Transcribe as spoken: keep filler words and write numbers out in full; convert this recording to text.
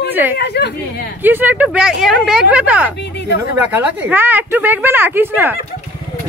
কৃষ্ণ একটু এরকম বেঁকবে তো? হ্যাঁ একটু বেঁকবে না কৃষ্ণ?